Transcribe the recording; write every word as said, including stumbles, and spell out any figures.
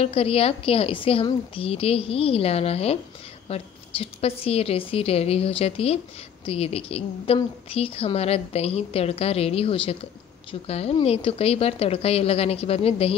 करिए आप कि इसे हम धीरे ही हिलाना है और झटपट से ये रेसिपी रेडी हो जाती है। तो ये देखिए एकदम ठीक हमारा दही तड़का रेडी हो चुका है। नहीं तो कई बार तड़का ये लगाने के बाद में दही।